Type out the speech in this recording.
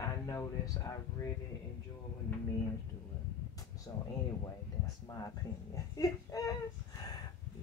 I notice I really enjoy when the men do it. So anyway, that's my opinion.